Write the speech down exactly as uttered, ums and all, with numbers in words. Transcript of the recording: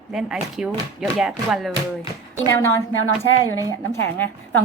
เล่น ice cube เยอะแยะทุกวันเลยอีแมวนอนแมวนอนแช่อยู่ในน้ำแข็งไงสอง